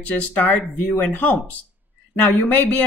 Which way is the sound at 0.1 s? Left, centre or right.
Left.